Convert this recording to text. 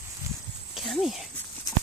Come here.